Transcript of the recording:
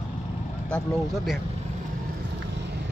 Tablo rất đẹp.